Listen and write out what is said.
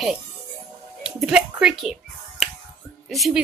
Okay. The pet cricket. This.